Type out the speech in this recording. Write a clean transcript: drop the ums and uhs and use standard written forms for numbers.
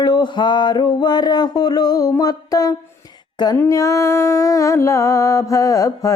ಹಾರುವರಹುಲು ಮೊತ್ತ ಕನ್ಯಾಲಾಭ.